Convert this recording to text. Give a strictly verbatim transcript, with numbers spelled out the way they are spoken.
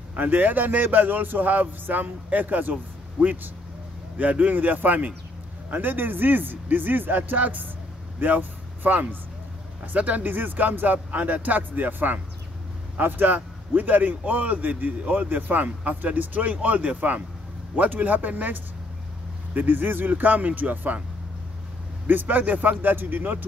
And the other neighbors also have some acres of wheat. They are doing their farming. And the disease, disease attacks their farms. A certain disease comes up and attacks their farm. After withering all the, all the farm, after destroying all the farm, what will happen next? The disease will come into your farm. Despite the fact that you did not